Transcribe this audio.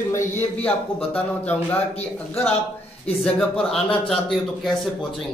मैं ये भी आपको बताना चाहूंगा कि अगर आप इस जगह पर आना चाहते हो तो कैसे पहुंचेंगे।